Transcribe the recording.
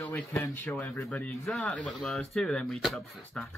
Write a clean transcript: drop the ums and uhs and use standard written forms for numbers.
We can show everybody exactly what there was. Two of them wee tubs that stack.